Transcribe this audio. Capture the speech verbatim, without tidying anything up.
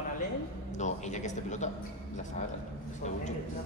Paral·lel. No, ella aquesta pilota la està, esteu.